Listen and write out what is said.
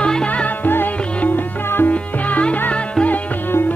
Karim Shah, प्यारा करीम।